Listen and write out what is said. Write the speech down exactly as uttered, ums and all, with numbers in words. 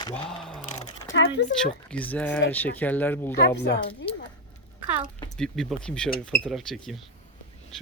Wow. Karpuz mu? Çok güzel şekerler buldu abla. Karpuz Ama değil mi? Kal. Bir, bir bakayım, şöyle bir fotoğraf çekeyim.